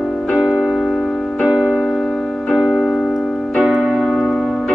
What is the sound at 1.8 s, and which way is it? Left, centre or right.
Music, centre.